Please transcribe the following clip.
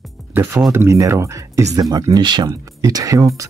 The fourth mineral is the magnesium. It helps